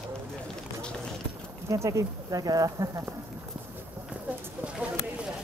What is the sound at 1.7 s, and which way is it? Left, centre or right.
Speech, right.